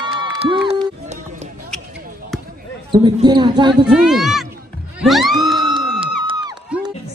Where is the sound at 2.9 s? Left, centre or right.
Centre.